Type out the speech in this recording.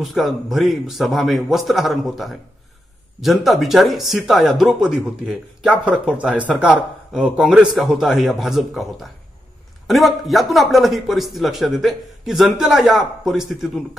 उसका भरी सभा में वस्त्रहरण होता है। जनता बिचारी सीता या द्रौपदी होती है, क्या फरक पड़ता है सरकार कांग्रेस का होता है या भाजप का होता है। आणि मग यातून आपल्याला ही परिस्थिती लक्षात येते की जनतेला या परिस्थितीतून.